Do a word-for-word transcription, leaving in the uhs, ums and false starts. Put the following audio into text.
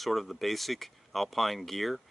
Sort of the basic alpine gear.